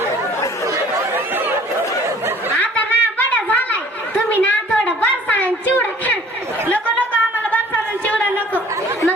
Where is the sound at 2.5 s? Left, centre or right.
Left.